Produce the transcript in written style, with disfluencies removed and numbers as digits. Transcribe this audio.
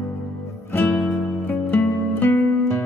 (no speech)